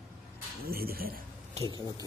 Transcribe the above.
नहीं दिखाई रहा। ठीक है, ओके।